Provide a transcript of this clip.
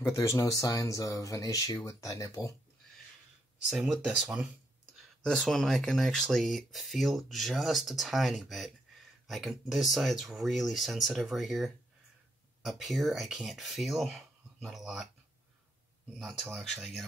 But there's no signs of an issue with that nipple. Same with this one. This one I can actually feel just a tiny bit. This side's really sensitive right here. Up here I can't feel, not a lot. Not till actually I get